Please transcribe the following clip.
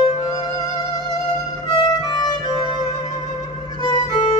(no speech)